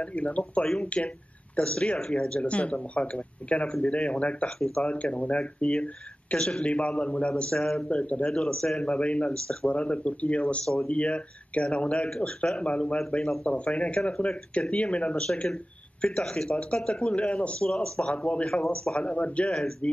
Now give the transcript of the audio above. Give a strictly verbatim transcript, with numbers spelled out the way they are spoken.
إلى نقطة يمكن تسريع فيها جلسات المحاكمة. كان في البداية هناك تحقيقات، كان هناك في كشف لبعض الملابسات، تبادل رسائل ما بين الاستخبارات التركية والسعودية، كان هناك إخفاء معلومات بين الطرفين، يعني كانت هناك كثير من المشاكل في التحقيقات. قد تكون الآن الصورة أصبحت واضحة وأصبح الأمر جاهز.